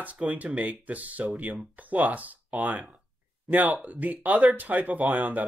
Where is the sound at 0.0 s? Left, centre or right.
Right.